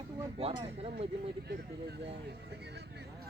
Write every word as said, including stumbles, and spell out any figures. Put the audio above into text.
वार कशाला मध्ये मध्ये करते.